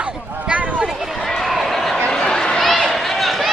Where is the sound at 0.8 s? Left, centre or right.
Centre.